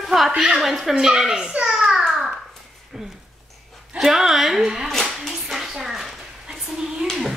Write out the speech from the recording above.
Poppy and one's from Nanny. John. Wow. What's in here?